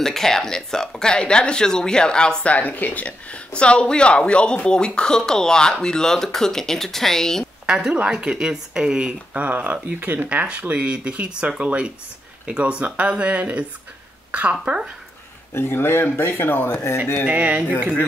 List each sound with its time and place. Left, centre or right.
0.0 s speech: centre
7.6 s speech: centre
15.5 s speech: left
17.3 s speech: right